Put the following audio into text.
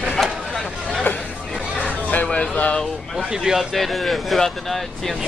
Anyways, we'll keep you updated throughout the night. TMZ.